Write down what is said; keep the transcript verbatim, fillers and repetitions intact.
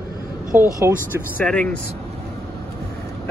Whole host of settings.